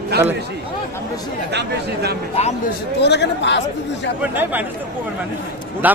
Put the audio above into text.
তাহলে দাম বেশি, তোর এখানে বাঁচতে দিস। দাম।